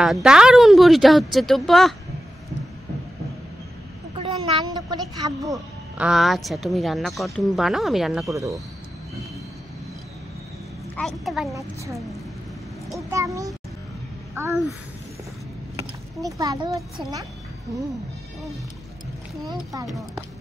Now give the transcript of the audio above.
দারুণ বড়িটা হচ্ছে তো, বাহ। রান্না করে খাবো। আচ্ছা তুমি রান্না কর, তুমি বানাও, আমি রান্না করে দেবো। এটা বানাচ্ছ আমি, এটা আমি অনেক ভালো হচ্ছে না? হুম, পারবো।